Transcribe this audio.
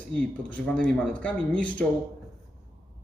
I podgrzewanymi manetkami niszczą.